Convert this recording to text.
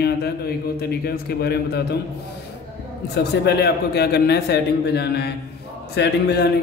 आता है तो एक और तरीका है, उसके बारे में बताता हूँ। सबसे पहले आपको क्या करना है, सेटिंग पे जाना है। सेटिंग पे जाने।